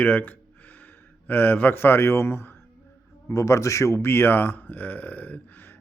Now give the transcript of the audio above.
W akwarium, bo bardzo się ubija.